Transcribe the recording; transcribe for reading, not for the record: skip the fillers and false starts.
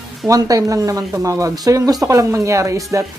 One time lang naman tumawag. So yung gusto ko lang mangyari is that